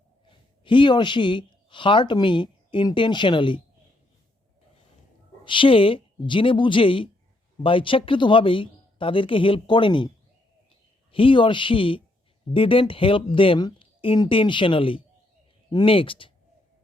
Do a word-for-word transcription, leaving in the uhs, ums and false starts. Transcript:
He or she hurt me intentionally. সে জেনে বুঝেই বা ইচ্ছাকৃতভাবেই তাদেরকে হেল্প করেনি। He or she didn't help them intentionally. Next.